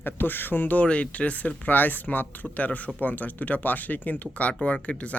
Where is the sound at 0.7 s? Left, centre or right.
Left.